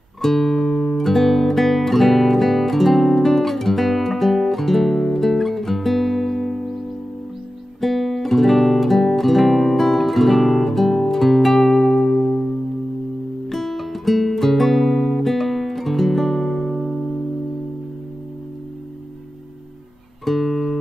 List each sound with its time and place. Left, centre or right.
0.2 s guitar: centre
5.1 s music: centre
7.8 s guitar: centre
12.1 s music: left
13.5 s guitar: centre
20.2 s music: centre